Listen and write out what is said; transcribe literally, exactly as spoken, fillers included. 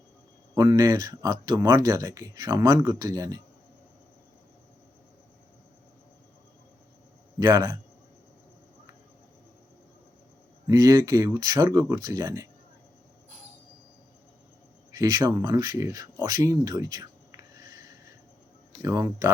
অন্যের আত্মমর্যাদাকে সম্মান করতে জানে, যারা নিজেকে উৎসর্গ করতে জানে, সেই সব মানুষের অসীম ধৈর্য এবং তার।